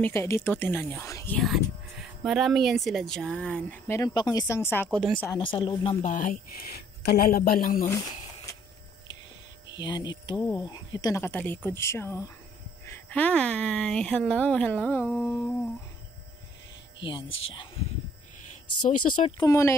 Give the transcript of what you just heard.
Kaya dito, tingnan nyo. Yan. Marami yan sila dyan. Meron pa akong isang sako doon sa ano, sa loob ng bahay. Kalalaba lang nun. Yan, ito. Ito, nakatalikod siya, oh. Hi! Hello, hello. Yan siya. So, isusort ko muna.